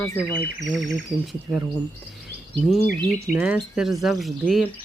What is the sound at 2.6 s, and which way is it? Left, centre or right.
Speech, centre.